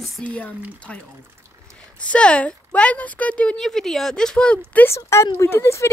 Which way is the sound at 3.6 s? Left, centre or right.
Centre.